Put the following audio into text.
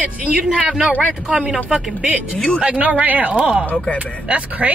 And you didn't have no right to call me no fucking bitch. You like no right at all. Okay, babe. That's crazy.